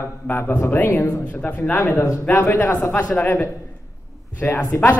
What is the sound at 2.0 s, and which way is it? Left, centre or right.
Speech, left.